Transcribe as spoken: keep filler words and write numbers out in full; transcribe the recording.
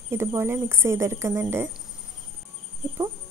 ഇതുപോലെ മിക്സ് ചെയ്തെടുക്കുന്നുണ്ട്. ഇപ്പോൾ.